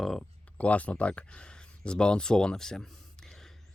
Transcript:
Класно так збалансоване все.